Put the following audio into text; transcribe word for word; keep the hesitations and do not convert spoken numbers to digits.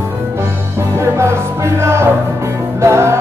It must be love, love.